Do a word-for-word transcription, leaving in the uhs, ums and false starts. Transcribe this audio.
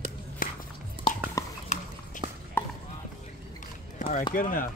All right, good enough.